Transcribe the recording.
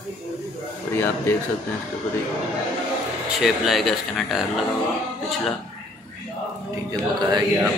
और ये आप देख सकते हैं इसके ऊपर 6 प्लाई का इसके अंदर टायर लगा हुआ पिछला, ठीक है। बकाया ये आप।